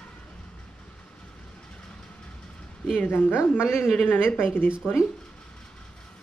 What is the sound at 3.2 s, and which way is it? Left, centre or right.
Speech, left.